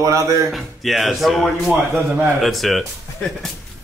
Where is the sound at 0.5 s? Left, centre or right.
Centre.